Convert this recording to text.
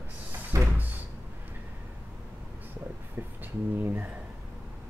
6, looks like 15.